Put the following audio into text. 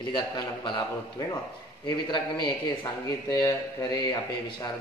එළි දක්වන්න අපි බලාපොරොත්තු වෙනවා. ඒ විතරක් නෙමෙයි, ඒකේ සංගීතය කරේ අපේ විශාරද.